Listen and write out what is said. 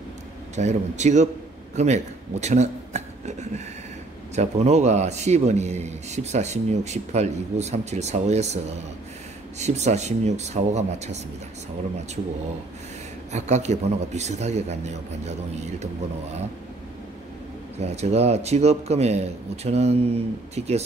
자, 여러분 지급 금액 5,000원. 자, 번호가 C번이 14, 16, 18, 29, 37, 45에서 14, 16, 45가 맞췄습니다. 45를 맞추고 아깝게 번호가 비슷하게 갔네요. 반자동이 1등 번호와. 자, 제가 지급 금액 5,000원 티켓.